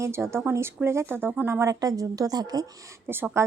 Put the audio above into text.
যতক্ষণ স্কুলে যায় ততক্ষণ আমার একটা যুদ্ধ থাকে যে সকাল।